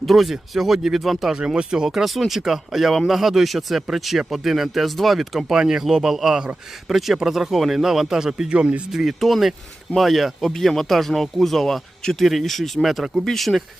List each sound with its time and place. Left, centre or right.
0.0 s speech: centre
1.5 s speech: centre
8.4 s speech: right
8.9 s speech: centre